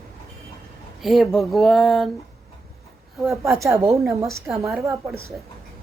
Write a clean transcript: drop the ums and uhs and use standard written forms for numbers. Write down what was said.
હે ભગવાન, હવે પાછા વહુને મસ્કા મારવા પડશે.